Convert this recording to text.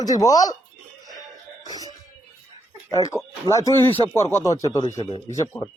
বলছিস বল। তুই হিসেব কর কত হচ্ছে তোর হিসেবে, হিসেব কর।